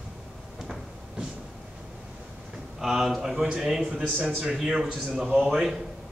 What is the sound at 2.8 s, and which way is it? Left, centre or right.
Speech, centre.